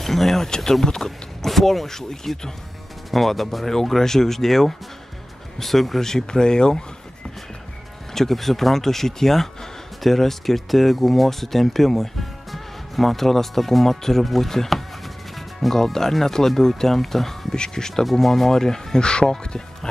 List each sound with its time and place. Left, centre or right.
0.0 s speech: centre
1.9 s speech: centre
3.1 s speech: centre
5.9 s speech: centre
8.1 s speech: centre
14.7 s a sound: centre
15.7 s speech: centre
17.5 s speech: left
18.1 s speech: centre; by 19.9 s left